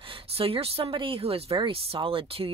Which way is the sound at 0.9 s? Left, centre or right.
Right.